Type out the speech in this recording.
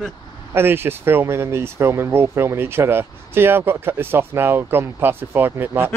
And he's just filming and he's filming, we're all filming each other. So yeah, I've got to cut this off now. I've gone past the 5-minute mark.